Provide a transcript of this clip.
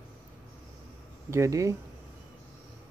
Jadi.